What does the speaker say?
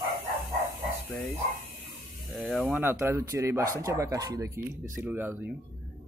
Os pés. Um ano atrás eu tirei bastante abacaxi daqui, desse lugarzinho.